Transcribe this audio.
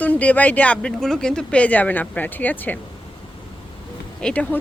Day by day আপডেটগুলো কিন্তু পেয়ে যাবেন আপনারা, ঠিক আছে? এটা।